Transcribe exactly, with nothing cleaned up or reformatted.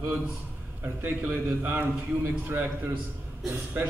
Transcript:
Hoods, articulated arm fume extractors, and special.